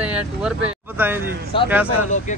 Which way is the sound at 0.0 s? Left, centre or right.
Centre.